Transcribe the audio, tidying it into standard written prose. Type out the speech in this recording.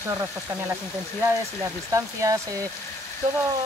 Chorros, pues cambian las intensidades y las distancias, todo.